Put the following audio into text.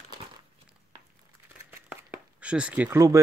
Wszystkie kluby.